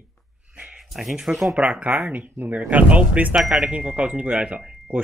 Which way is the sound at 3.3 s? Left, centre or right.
Centre.